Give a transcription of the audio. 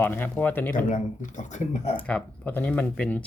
นะฮะเพราะว่าตัวนี้ กำลังต่อขึ้นมา ครับเพราะตอนนี้มันเป็น